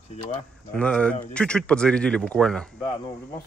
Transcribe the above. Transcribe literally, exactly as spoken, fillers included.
Все дела. Чуть-чуть подзарядили буквально. Да, но в любом